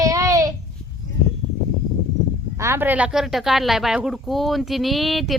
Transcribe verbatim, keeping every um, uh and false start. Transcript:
Umbrella करट काढलाय bye हुडकून तिने. ती.